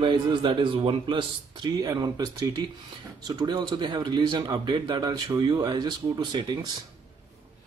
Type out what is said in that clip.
Devices, that is OnePlus 3 and OnePlus 3T. So today also they have released an update that I'll show you. I just go to settings.